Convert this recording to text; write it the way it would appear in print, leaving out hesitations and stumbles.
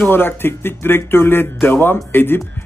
Olarak teknik direktörlüğe devam edip